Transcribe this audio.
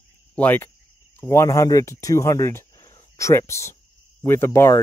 like 100 to 200 trips with a barge.